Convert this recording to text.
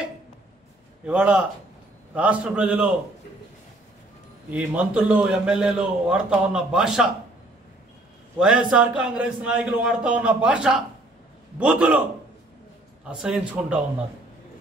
ఇవాళ రాష్ట్ర ప్రజలు ఈ మంత్రులు ఎమ్మెల్యేలు వాడుతూ ఉన్న భాష, వైఎస్ఆర్ కాంగ్రెస్ నాయకులు వాడుతూ ఉన్న భాష బూతులు అసహించుకుంటా ఉన్నారు.